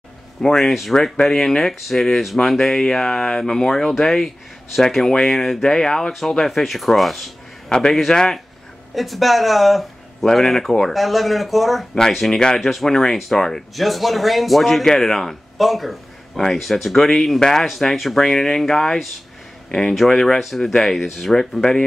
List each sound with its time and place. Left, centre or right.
0.4 s speech: centre
7.7 s speech: centre
8.9 s speech: centre
12.3 s speech: centre
12.5 s speech: centre
20.3 s speech: centre
20.6 s speech: centre